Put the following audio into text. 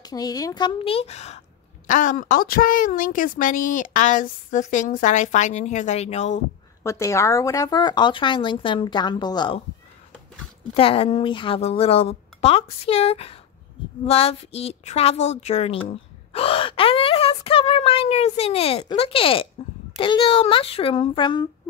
Canadian company. I'll try and link as many as the things that I find in here that I know what they are or whatever. I'll try and link them down below. Then we have a little box here. Love, Eat, Travel, Journey. And it has cover minders in it. Look it. The little mushroom from